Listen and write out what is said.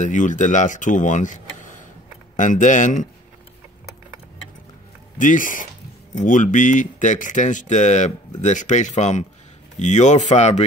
Use the last two ones. And then this will be the extension, the space from your fabric.